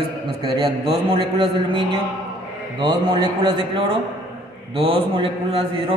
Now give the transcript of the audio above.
Nos quedarían dos moléculas de aluminio, dos moléculas de cloro, dos moléculas de hidrógeno.